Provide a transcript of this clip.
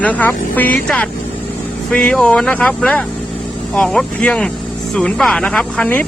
นะครับฟรีจัด ฟรีโอนนะครับ และ ออกรถเพียง0 บาทนะครับ คันนี้